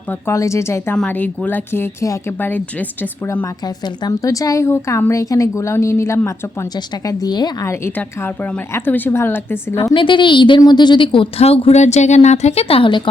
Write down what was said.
কলেজে যাইতাম আর এই গোলা খেয়ে খেয়ে একেবারে ড্রেস ট্রেস পুরো মাখায় ফেলতাম। তো যাই হোক, আমরা এখানে গোলাও নিয়ে নিলাম মাত্র 50 টাকা দিয়ে। আর এটা খাওয়ার পর আমার এত বেশি ভালো লাগতেছিল। আপনাদের এই ঈদের মধ্যে যদি কোথাও ঘোরার জায়গা না থাকে তাহলে।